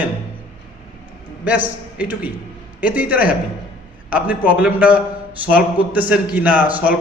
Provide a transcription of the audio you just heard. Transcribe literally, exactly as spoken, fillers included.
ব্যাস, এইটুকুই, এতেই তারা হ্যাপি। আপনি প্রবলেমটা সলভ করতেছেন কি না, সলভ।